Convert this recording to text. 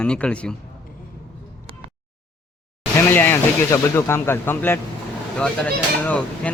નીકળશું. Family, અહીંયા થઈ ગયું છે બધું કામકાજ કમ્પ્લીટ. તો અત્યારે છે ને.